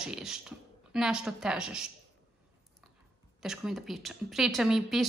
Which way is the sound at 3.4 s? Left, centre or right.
Centre.